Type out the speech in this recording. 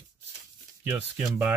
Just skim by.